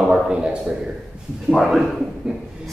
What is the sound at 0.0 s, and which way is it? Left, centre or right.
Speech, centre.